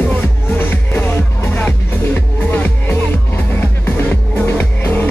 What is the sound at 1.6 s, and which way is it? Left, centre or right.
Music, left.